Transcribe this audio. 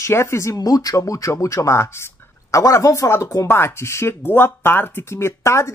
Chefes e mucho, mucho, mucho mais. Agora vamos falar do combate? Chegou a parte que metade